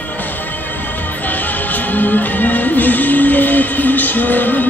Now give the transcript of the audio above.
如果你也听说。